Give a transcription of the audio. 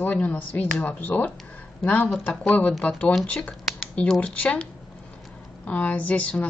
Сегодня у нас видеообзор на вот такой вот батончик Юрча. Здесь у нас